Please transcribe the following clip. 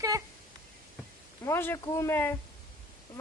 Може, куме,